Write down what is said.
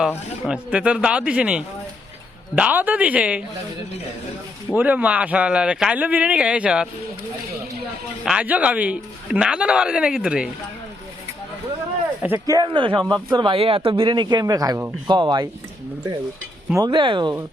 তো তোর দাওয়াত দিছে নি? দাওয়াতও দিছে। ওরে মাশাআল্লাহ রে, কাইলো বিরিয়ানি খাইছ, আজও খাবি না? জানা পারে নাকি তোরে? আচ্ছা, কেমনে সম্ভব তোর ভাই এত বিরিয়ানি কেমনে খাইবো ক ভাই? মুখ দেখাইবো।